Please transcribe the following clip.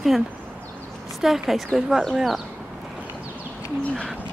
Again, staircase goes right the way up.